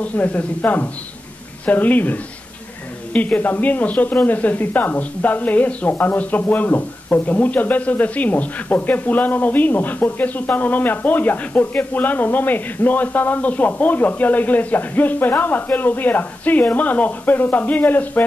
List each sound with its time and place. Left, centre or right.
0.0 s speech: left